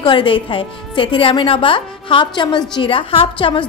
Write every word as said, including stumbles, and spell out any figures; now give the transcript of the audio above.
କରିଦେଇଥାଏ। ସେଥିରେ ଆମେ ନେବା ହାଫ୍ ଚାମଚ ଜିରା, ହାଫ୍ ଚାମଚ।